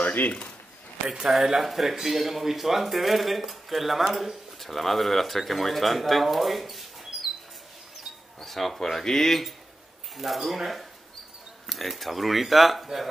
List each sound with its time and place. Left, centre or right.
0.0 s a sound: left
1.0 s speech: right
1.6 s speech: centre
8.4 s speech: centre
10.1 s speech: centre